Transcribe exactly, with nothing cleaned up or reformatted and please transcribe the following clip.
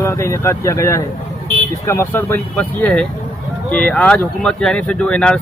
का इनेकाद किया गया है। इसका मकसद बस ये है कि आज हुकूमत की जानिब से जो एन आर।